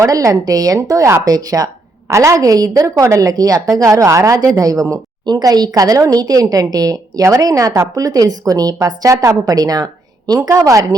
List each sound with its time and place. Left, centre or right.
0.0 s a woman's voice: right
5.2 s a woman's voice: right
10.6 s a woman's voice: right